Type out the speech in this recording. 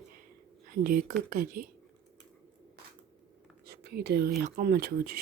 한 여기 끝까지 수평이 되고 약간만 접어주시고.